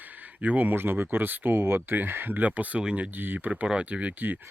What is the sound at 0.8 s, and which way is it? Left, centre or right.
Speech, right.